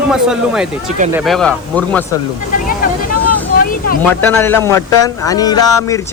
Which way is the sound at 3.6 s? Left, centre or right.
Left.